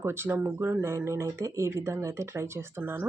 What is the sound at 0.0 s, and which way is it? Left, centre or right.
Speech, right.